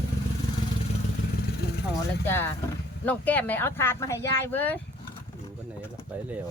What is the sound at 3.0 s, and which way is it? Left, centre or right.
Speech, centre.